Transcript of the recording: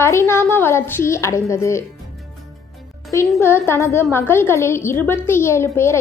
பரிணாம வளர்ச்சி அடைந்தது. பின்பு தனது மகள்களில் 27 பேரை.